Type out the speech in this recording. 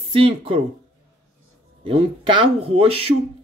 Syncro. É um carro roxo.